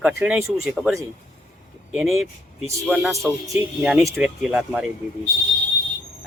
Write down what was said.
કઠિનાઈ શું છે ખબર છે? એને વિશ્વના સૌથી જ્ઞાનિષ્ઠ વ્યક્તિએ લાત મારી દીધી છે.